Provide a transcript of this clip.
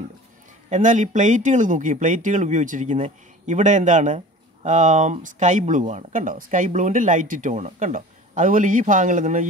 എന്നാൽ ഈ പ്ലേറ്റുകൾ നോക്കി, പ്ലേറ്റുകൾ ഉപയോഗിച്ചിരിക്കുന്നത് ഇവിടെ എന്താണ്? സ്കൈ ബ്ലൂ ആണ് കണ്ടോ, സ്കൈ ബ്ലൂവിന്റെ ലൈറ്റ് ടോൺ കണ്ടോ. അതുപോലെ ഈ ഭാഗങ്ങളിൽ നിന്ന്.